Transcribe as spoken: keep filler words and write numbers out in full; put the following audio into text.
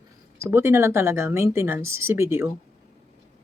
So buti na lang talaga maintenance si B D O.